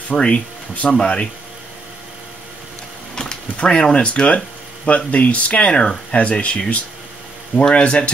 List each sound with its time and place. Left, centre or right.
0.1 s speech: centre
3.2 s a sound: centre
3.8 s speech: centre